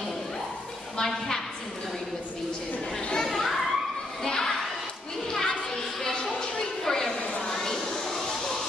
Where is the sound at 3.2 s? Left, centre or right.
Centre.